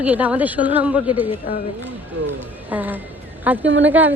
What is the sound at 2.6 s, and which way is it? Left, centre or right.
Speech, centre.